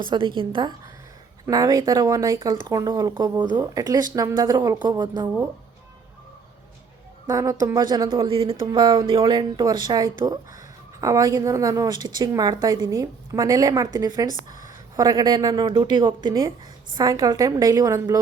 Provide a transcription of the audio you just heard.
ಹೊಲ್ಸೋದಕ್ಕಿಂತ ನಾವೇ ಈ ಥರ ಓನಾಗಿ ಕಲ್ತ್ಕೊಂಡು ಹೊಲ್ಕೋಬೋದು. ಅಟ್ಲೀಸ್ಟ್ ನಮ್ಮದಾದರೂ ಹೊಲ್ಕೋಬೋದು ನಾವು. ನಾನು ತುಂಬ ಜನದ್ದು ಹೊಲ್ದಿದ್ದೀನಿ. ತುಂಬ ಒಂದು 7-8 ವರ್ಷ ಆಯಿತು. ಆವಾಗಿಂದಲೂ ನಾನು ಸ್ಟಿಚಿಂಗ್ ಮಾಡ್ತಾಯಿದ್ದೀನಿ. ಮನೇಲೇ ಮಾಡ್ತೀನಿ ಫ್ರೆಂಡ್ಸ್. ಹೊರಗಡೆ ನಾನು ಡ್ಯೂಟಿಗೆ ಹೋಗ್ತೀನಿ. ಸಾಯಂಕಾಲ ಟೈಮ್ ಡೈಲಿ ಒಂದೊಂದು ಬ್ಲೌಸ್.